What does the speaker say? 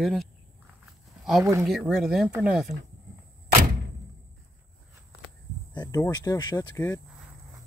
Goodness. I wouldn't get rid of them for nothing. That door still shuts good.